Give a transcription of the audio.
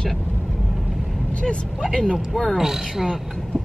Just what in the world, truck?